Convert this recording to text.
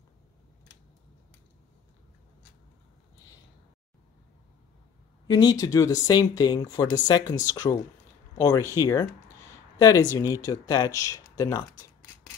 You need to do the same thing for the second screw over here. That is, you need to attach the nut.